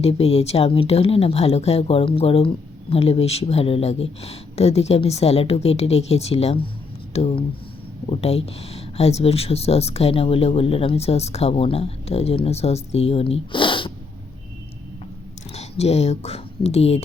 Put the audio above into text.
পেয়ে যায়। চাউমিনটা হলে না ভালো খায়, গরম গরম হলে বেশি ভালো লাগে। তো ওদিকে আমি স্যালাডও কেটে রেখেছিলাম, তো ওটাই হাজব্যান্ড সস খায় না বলে বললো আমি সস খাবো না, তো ওই জন্য সস দিইও নি। যাই হোক দিয়ে।